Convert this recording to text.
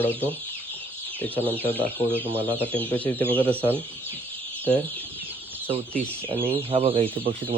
वाढवतो, त्याच्यानंतर दाखवतो तुम्हाला. आता टेम्परेचर इथे बघत असाल तर 34. आणि हा बघा इथे पक्षी.